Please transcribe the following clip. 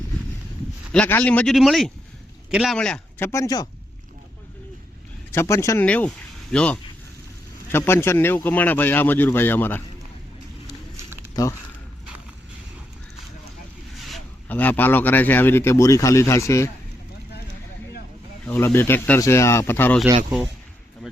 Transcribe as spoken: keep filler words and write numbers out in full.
એટલે કાલની મજૂરી મળી? કેટલા મળ્યા? છપ્પનસો, છપ્પનસો ને નેવું. જો, છપ્પનસો ને નેવું કમાણા ભાઈ આ મજૂર ભાઈ અમારા. તો હવે આ પાલો કરે છે, આવી રીતે બોરી ખાલી થશે. ઓલા બે ટ્રેક્ટર છે, આ પથારો છે આખો. તમે.